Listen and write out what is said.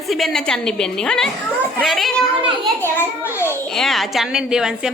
બેન ને ચાંદની બેન ની, હો ને? રેડી? એ ચાંદની ને દેવાંશી.